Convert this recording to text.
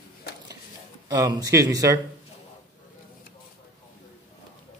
Excuse me, sir.